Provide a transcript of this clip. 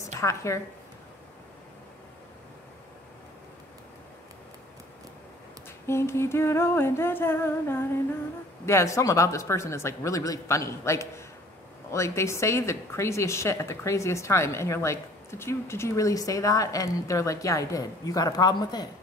Hat here. Yankee Doodle went to town. Da, da, da, da. Yeah, something about this person is like really, really funny. Like they say the craziest shit at the craziest time, and you're like, did you really say that? And they're like, yeah, I did. You got a problem with it?